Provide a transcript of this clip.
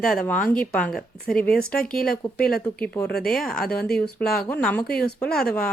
அதை வாங்கிப்பாங்க. சரி, வேஸ்ட்டாக கீழே குப்பையில் தூக்கி போடுறதே அது வந்து யூஸ்ஃபுல்லாக ஆகும், நமக்கும் யூஸ்ஃபுல்லாக, அதை.